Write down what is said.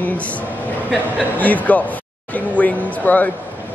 You've got f***ing wings, bro.